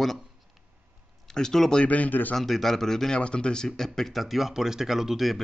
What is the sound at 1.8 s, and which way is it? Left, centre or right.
Speech, left.